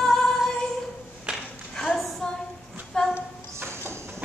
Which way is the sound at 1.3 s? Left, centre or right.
Centre.